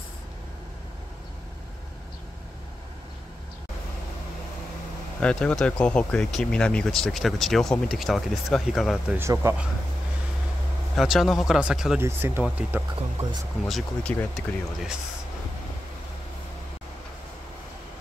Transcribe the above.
ということで、江北駅南口と北口両方見てきたわけですが、いかがだったでしょうか。あちらの方から先ほど留置線に止まっていた区間快速門司港行きがやってくるようです。